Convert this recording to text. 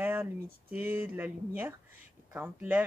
de l'humidité, de la lumière. Et quand l'air